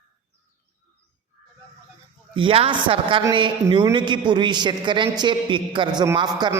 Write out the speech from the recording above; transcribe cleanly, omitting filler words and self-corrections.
या सरकारने निवडणुकीपूर्वी शेतकऱ्यांचे पीक कर्ज माफ करणार.